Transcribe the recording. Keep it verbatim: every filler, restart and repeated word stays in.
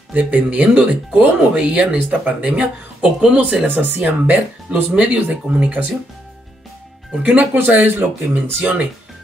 Dependiendo de cómo veían esta pandemia o cómo se las hacían ver los medios de comunicación. Porque una cosa es lo que mencione.